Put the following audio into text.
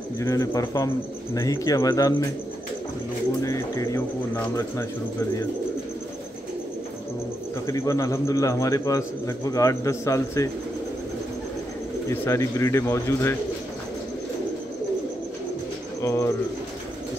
जिन्होंने परफॉर्म नहीं किया मैदान में, तो लोगों ने टेडियों को नाम रखना शुरू कर दिया। तो तकरीबन अल्हम्दुलिल्लाह हमारे पास लगभग 8-10 साल से ये सारी ब्रीडें मौजूद है और।